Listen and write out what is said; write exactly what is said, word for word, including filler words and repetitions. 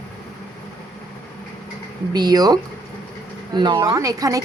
বিয়োগ লন। এখানে।